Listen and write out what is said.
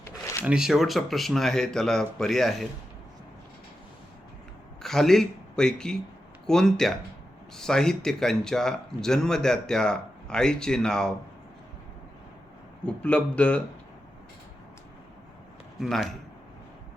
आणि शेवटचा प्रश्न आहे, त्याला पर्याय आहे. खालीलपैकी कोणत्या साहित्यिकांच्या जन्मदात्या आईचे नाव उपलब्ध नाही?